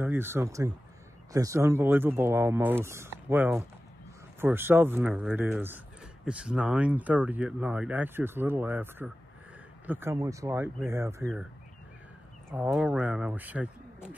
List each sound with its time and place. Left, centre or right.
0.0 s speech: centre
12.4 s speech: centre